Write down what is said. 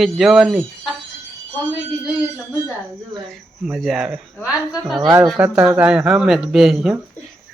જોવાની. કોમેડી જોઈએ એટલે મજા આવે જોવાની. મજા આવે. વાર કરતા. વારું કરતા કરતા અહીંયા સામે જ બેસી હો.